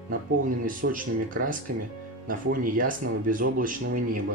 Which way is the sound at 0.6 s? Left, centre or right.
Right.